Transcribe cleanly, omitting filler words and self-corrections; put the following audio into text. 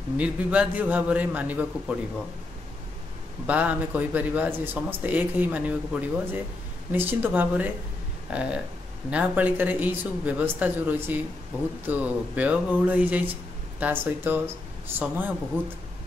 ନିର୍ବିବାଦୀୟ ଭାବରେ ମାନିବାକୁ ପଡ଼ିବ ବା ଆମେ କହିପାରିବା ଯେ ସମସ୍ତେ ଏକ ହେଇ ମାନିବାକୁ ପଡ଼ିବ ଯେ ନିଶ୍ଚିନ୍ତ ଭାବରେ ନ୍ୟାୟପାଳିକାରେ ଏଇସବୁ ବ୍ୟବସ୍ଥା ଯେଉଁ ରହିଛି ବହୁତ ବ୍ୟୟବହୁଳ ହେଇଯାଇଛି, ତା ସହିତ ସମୟ ବହୁତ।